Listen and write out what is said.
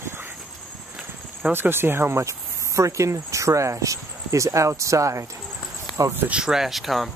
Now let's go see how much freaking trash is outside of the trash compound.